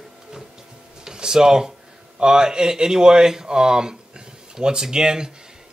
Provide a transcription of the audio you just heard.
So, anyway, once again,